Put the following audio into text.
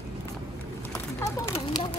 학원 온다고.